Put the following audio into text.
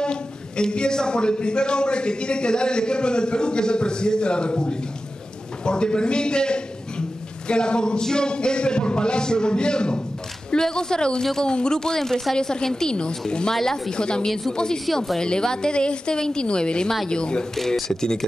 Empieza por el primer hombre que tiene que dar el ejemplo en el Perú, que es el presidente de la República, porque permite que la corrupción entre por Palacio de Gobierno. Luego se reunió con un grupo de empresarios argentinos. Humala fijó también su posición para el debate de este 29 de mayo. Se tiene que